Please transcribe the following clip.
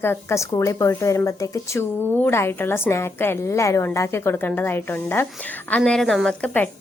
ഒക്കെ സ്കൂളിൽ പോയിട്ട് വരുമ്പോഴത്തേക്ക് ചൂടായിട്ടുള്ള സ്നാക്ക് എല്ലാവരും ഉണ്ടാക്കി കൊടുക്കേണ്ടതായിട്ടുണ്ട്. അന്നേരം നമുക്ക്